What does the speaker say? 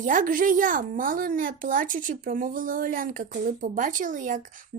Як же я, мало не плачучи, промовила Олянка, коли побачила, як